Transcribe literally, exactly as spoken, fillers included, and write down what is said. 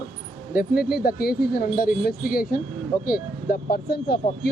Definitely the case is under investigation. Okay, the persons of accused.